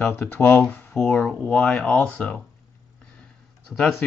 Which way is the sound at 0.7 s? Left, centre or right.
Centre.